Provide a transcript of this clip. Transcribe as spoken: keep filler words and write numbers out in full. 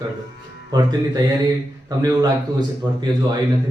કરજો. ભરતીની તૈયારી, તમને એવું લાગતું હશે કે ભરતી હજુ આવી નથી.